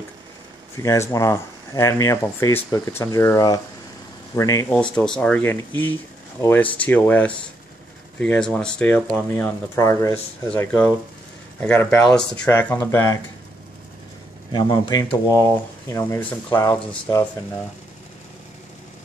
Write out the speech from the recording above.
If you guys want to add me up on Facebook, it's under Rene Ostos, Reneostos. If you guys want to stay up on me on the progress as I go. I got to ballast the track on the back. And I'm going to paint the wall, you know, maybe some clouds and stuff, and